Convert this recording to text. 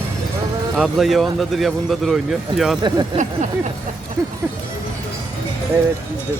Abla ya ondadır ya bundadır oynuyor. Ya. Evet, biz de.